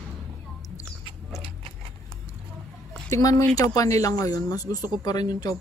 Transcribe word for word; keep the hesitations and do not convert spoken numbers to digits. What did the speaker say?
Tingnan mo yung chow pan nila ngayon. Mas gusto ko pa rin yung chow.